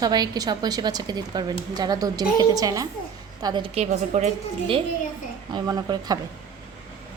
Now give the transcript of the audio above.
সবাইকে, সব বয়সী বাচ্চাকে দিতে পারবেন। যারা দুধ ডিম খেতে চায় না তাদেরকে এভাবে করে দিলে আমি মনে করে খাবে।